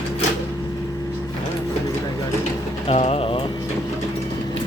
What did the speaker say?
Oo.